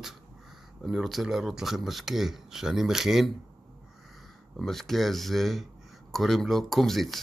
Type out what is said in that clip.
אני רוצה להראות לכם משקה שאני מכין. המשקה הזה קוראים לו קומזיץ.